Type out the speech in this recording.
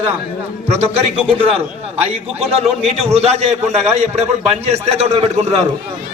ప్రతి ఒక్కరు ఇగ్గుకుంటున్నారు. ఆ ఇగ్గుకున్న నీటి వృధా చేయకుండా ఎప్పుడెప్పుడు బంద్ చేస్తే తోటలు పెట్టుకుంటున్నారు.